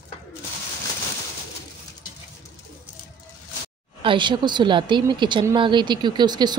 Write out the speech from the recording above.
आयशा को सुलाते ही मैं किचन में आ गई थी क्योंकि उसके।